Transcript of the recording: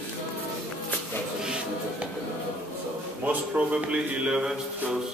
Most probably 11th, 12th.